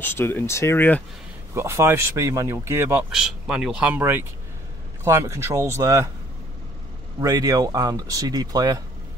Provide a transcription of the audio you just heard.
Upholstered interior. We've got a 5-speed manual gearbox, manual handbrake, climate controls there, radio and CD player.